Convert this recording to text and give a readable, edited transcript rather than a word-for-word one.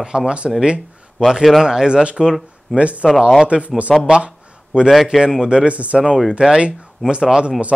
يرحمه ويحسن إليه. وأخيرا عايز اشكر مستر عاطف مصبح، وده كان مدرس الثانوي بتاعي، ومستر عاطف مصبح.